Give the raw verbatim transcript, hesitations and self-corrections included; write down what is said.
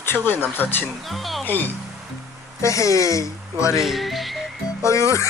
최고의 남사친 헤이 헤헤이 말이 어유.